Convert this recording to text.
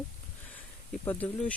І подивлюсь.